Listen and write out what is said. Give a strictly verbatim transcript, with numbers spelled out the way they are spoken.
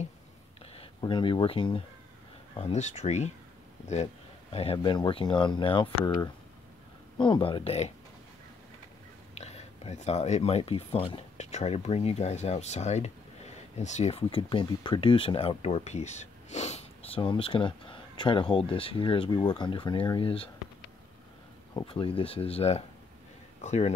We're gonna be working on this tree that I have been working on now for, well, about a day. But I thought it might be fun to try to bring you guys outside and see if we could maybe produce an outdoor piece. So I'm just gonna try to hold this here as we work on different areas. Hopefully this is, uh, clear enough.